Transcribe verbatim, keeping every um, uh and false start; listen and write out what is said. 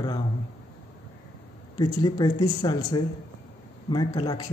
रहा हूँ। पिछली पैंतीस साल से मैं कला।